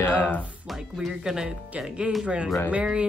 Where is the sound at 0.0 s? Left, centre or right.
Left.